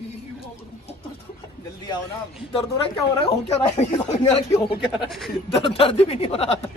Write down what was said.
जल्दी आओ ना। दर्द हो रहा है, क्या हो रहा है, हो क्या रहा है, ये समझ नहीं आ रहा कि हो क्या रहा है। दर्द भी नहीं हो रहा।